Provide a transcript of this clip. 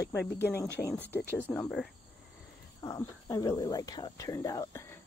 Like my beginning chain stitches number. I really like how it turned out.